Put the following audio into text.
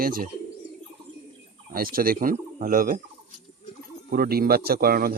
ঠিক আছে, আইসটা দেখুন ভালোভাবে, পুরো ডিম বাচ্চা করানো।